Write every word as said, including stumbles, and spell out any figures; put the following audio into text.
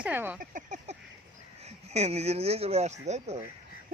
নিজে নিজেই চলে আসছে, তাই তো?